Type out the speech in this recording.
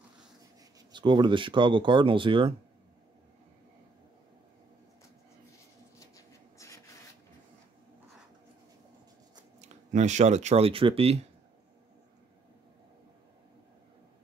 Let's go over to the Chicago Cardinals here. Nice shot at Charley Trippi.